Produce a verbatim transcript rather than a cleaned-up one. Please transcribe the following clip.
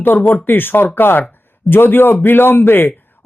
অন্তর্বর্তী সরকার, যদিও বিলম্বে।